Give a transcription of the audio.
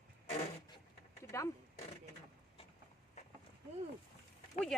จุดดำ อุ้ย